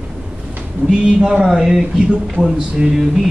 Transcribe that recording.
우리나라의 기득권 세력이.